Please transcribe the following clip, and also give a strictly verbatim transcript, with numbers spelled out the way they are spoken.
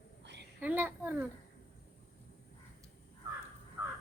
രണ്ട ഒരെണ്ണം.